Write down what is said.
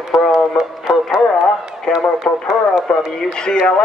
From Purpura, Camera Purpura from UCLA.